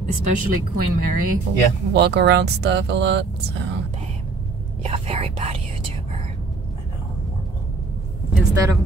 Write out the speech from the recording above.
Especially Queen Mary. Yeah. Walk around stuff a lot, so. Babe, you're a very bad YouTuber. I know, I'm horrible. Instead of